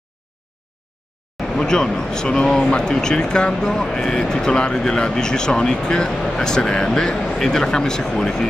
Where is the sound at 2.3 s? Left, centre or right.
Centre.